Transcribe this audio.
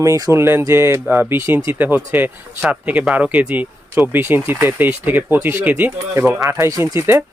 শুনলেন যে 20 ইঞ্চিতে হচ্ছে 7 থেকে 12 কেজি, 24 ইঞ্চিতে 23 থেকে 25 কেজি এবং 28 ইঞ্চিতে।